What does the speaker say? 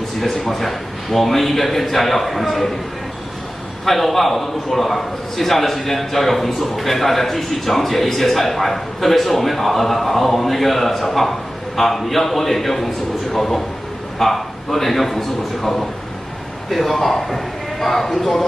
悉的情况下，我们应该更加要团结一点。太多话我都不说了啊，剩下的时间交给洪师傅跟大家继续讲解一些菜牌，特别是我们打和王那个小胖啊，你要多点跟洪师傅去沟通啊，多点跟洪师傅去沟通，配合好，把工作做。